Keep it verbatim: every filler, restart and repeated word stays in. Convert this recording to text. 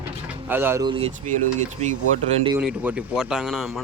அது அறுபது ஹெச்பி எழுபது ஹெச்பிக்கு போட்டு ரெண்டு யூனிட் போட்டு போட்டாங்கன்னா.